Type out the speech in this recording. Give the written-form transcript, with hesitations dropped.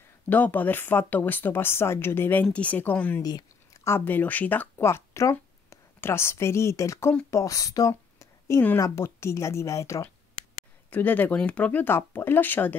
Dopo aver fatto questo passaggio dei 20 secondi a velocità 4, trasferite il composto in una bottiglia di vetro. Chiudete con il proprio tappo e lasciate.